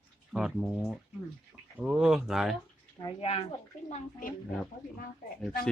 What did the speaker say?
ทอดหมู โอ้ หลาย หลายอย่าง นะครับ FC